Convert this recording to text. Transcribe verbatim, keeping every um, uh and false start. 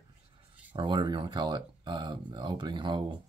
or whatever you wanna call it, uh, opening hole.